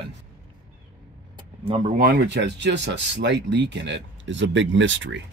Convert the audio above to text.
Number one, which has just a slight leak in it, is a big mystery.